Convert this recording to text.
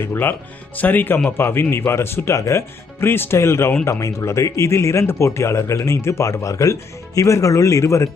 பாடியுள்ளார். சரிகமபாவின் இவ்வாறு சுற்றாக free style round அமைந்துள்ளது. இதில் 2 போட்டியாளர்கள் இணைந்து பாடுவார்கள். இவர்களுள் இருவருக்கு